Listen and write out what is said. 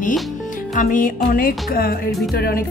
আমি অনেক এর ভিতরে অনেক।